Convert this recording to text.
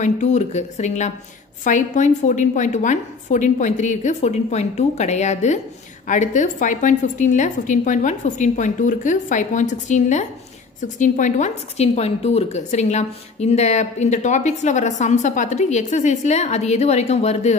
2 இருக்குது, சரிங்களா? 5.14.1, 14.3 இருக்குது, 14.2 கிடையாது. அடுத்து 5.15ல் 15.1, 15.2 இருக்குது. 5.16ல் 16.1, 16.2 இருக்குது, சரிங்களா? இந்த டாபிக்ஸில் வர்ற சம்ஸை பார்த்துட்டு எக்ஸசைஸில் அது எது வரைக்கும் வருது.